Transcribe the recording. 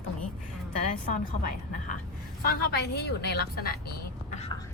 ตรงนี้จะได้ซ่อนเข้าไปนะคะ ซ่อนเข้าไปที่อยู่ในลักษณะนี้นะคะ